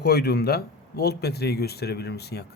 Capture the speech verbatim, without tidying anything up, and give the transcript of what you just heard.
Koyduğumda voltmetreyi gösterebilir misin yakın?